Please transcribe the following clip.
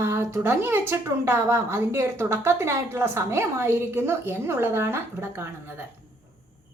തുടങ്ങി വെച്ചിട്ടുണ്ടാവാം. അതിന്റെ ഒരു തുടക്കത്തിനായിട്ടുള്ള സമയമായിരിക്കുന്നു എന്നുള്ളതാണ് ഇവിടെ കാണുന്നത്.